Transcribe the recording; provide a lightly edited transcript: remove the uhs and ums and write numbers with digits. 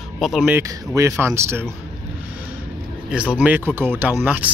What they'll make away fans do is they'll make we go down that